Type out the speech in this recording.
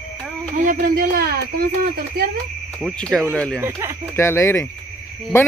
Ay, ya prendió la... ¿Cómo se llama? ¿Tortilla? Puchica, Eulalia. Qué alegre. Sí. Bueno.